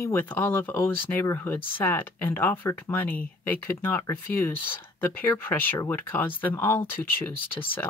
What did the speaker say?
With all of O's neighborhood sat and offered money they could not refuse, the peer pressure would cause them all to choose to sell.